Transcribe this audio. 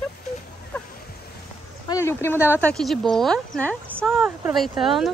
Olha ali, o primo dela tá aqui de boa, né? Só aproveitando.